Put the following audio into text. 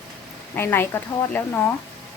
ไหนๆ ก็ทอดแล้วเนาะ